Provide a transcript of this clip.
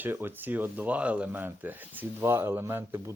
Оці от два елементи, ці два елементи будуть.